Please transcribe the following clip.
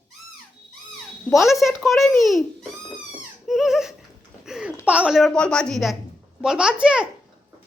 বলে সেট করেনি পাগল। এবার বল বাজিয়ে দেখ, বল বাজছে।